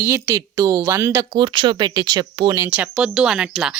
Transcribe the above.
తిట్టు, 100 కూర్చోబెట్టి చెప్పు, నేను చెప్పొద్దు అనట్లా.